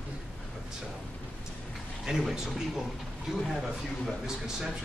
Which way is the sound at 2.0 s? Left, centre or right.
Centre.